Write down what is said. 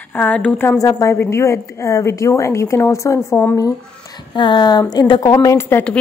Do thumbs up my video, and you can also inform me in the comments that